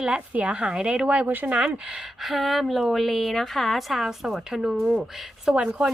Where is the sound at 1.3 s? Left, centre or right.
Right.